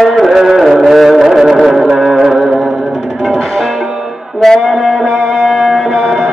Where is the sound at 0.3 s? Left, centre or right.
Centre.